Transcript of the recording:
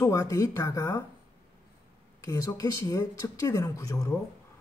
데이터가 계속 캐시에 적재되는 구조로.